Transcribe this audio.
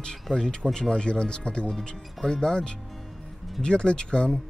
Para a gente continuar gerando esse conteúdo de qualidade, de atleticano.